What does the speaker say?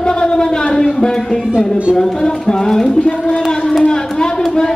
Baka naman natin yung birthday celebrant. Palakpak. Isigaw muna natin lahat. Happy birthday!